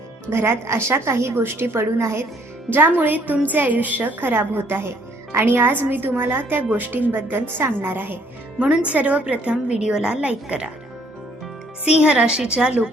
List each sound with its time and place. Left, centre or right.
0.3 s a woman's voice: right
2.6 s speech: right
6.7 s a woman's voice: right
8.5 s a woman's voice: right
11.9 s a woman's voice: right